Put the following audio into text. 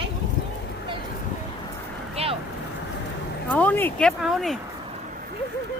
แก้ว เอานี่เก็บเอานี่